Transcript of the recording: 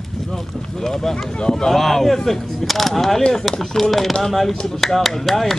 תודה רבה. תודה רבה. סליחה, העלי הזה קשור לאימאם עלי שבשער הגיא?